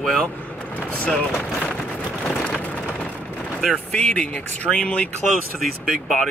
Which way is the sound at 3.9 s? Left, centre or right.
Left.